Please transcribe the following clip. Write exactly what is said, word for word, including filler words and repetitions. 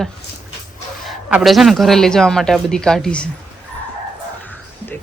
આપણે છે ને ઘરે લઈ જવા માટે આ બધી કાઢી છે.